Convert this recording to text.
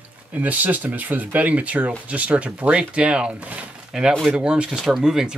In this system is for this bedding material to just start to break down, and that way the worms can start moving through.